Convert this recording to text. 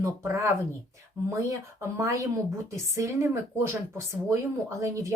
Рівноправні. Ми маємо бути сильними, кожен по-своєму, але ні в